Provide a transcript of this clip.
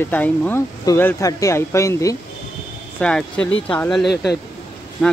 Time 12:30 అయిపోయింది. So actually చాలా late అవుతుంది. నాకు.